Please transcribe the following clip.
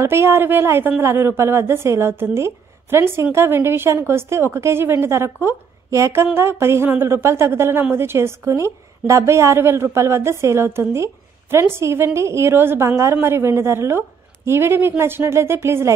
46,560 రూపాయల వద్ద సేల్ అవుతుంది. ఫ్రెండ్స్, ఇంకా వెండి విషయానికి వస్తే 1 కేజీ వెండి ధరకు ఏకంగా 1500 రూపాయల తగ్గుదల నమోదు చేసుకుని 76,000 రూపాయల వద్ద సేల్ అవుతుంది. ఫ్రెండ్స్, ఇవండి ఈరోజు బంగారం మరియు వెండి ధరలు. ఈ వీడియో మీకు నచ్చినట్లయితే ప్లీజ్ లైక్.